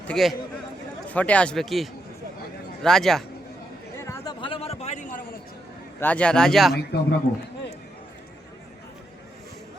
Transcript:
থেকে শটে আসবে কি রাজা, রাজা, রাজা। মাইকটা অফ রাখো।